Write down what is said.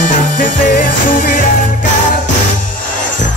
Antes de subir al carro.